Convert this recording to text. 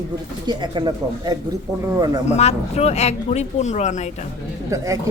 ভরি থেকে 1 আনা কম, 1 ভরি 15 আনা। মাত্র 1 ভরি 15 আনা এটা। এটা।